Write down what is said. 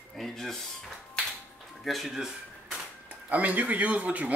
And you just, I guess you just, I mean, you could use what you want.